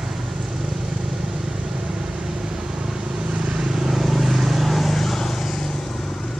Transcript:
(no speech)